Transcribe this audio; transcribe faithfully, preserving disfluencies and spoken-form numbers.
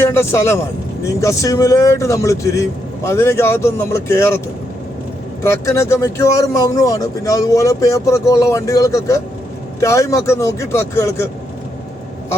ചെയ്യേണ്ട സ്ഥലമാണ്. ഇനി കസീമിലോട്ട് നമ്മൾ തിരിയും. അതിനകത്തൊന്നും നമ്മൾ കയറത്തില്ല. ട്രക്കിനൊക്കെ മിക്കവാറും മംനുവാണ്. പിന്നെ അതുപോലെ പേപ്പറൊക്കെ ഉള്ള വണ്ടികൾക്കൊക്കെ ടൈമൊക്കെ നോക്കി ട്രക്കുകൾക്ക്.